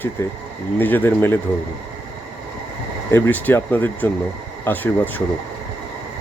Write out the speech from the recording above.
নিজেদের মেলে ধরুন। এই বৃষ্টি আপনাদের জন্য আশীর্বাদ স্বরূপ।